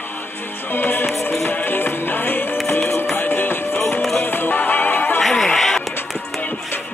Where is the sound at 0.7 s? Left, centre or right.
Left.